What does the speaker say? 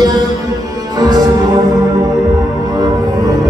Yang.